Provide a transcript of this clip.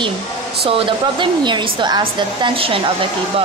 So the problem here is to ask the tension of the cable.